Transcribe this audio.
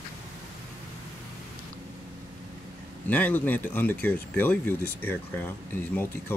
Now you're looking at the undercarriage belly view of this aircraft in these multicolored